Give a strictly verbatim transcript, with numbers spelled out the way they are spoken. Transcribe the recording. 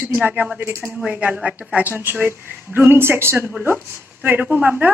কিছুদিন আগে আমাদের এখানে হয়ে গেল একটা ফ্যাশন শো এর গ্রুমিং সেকশন হলো। তো এরকম আমরা।